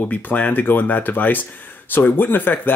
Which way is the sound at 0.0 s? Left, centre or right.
Left.